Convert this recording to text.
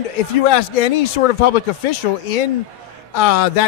If you ask any sort of public official in that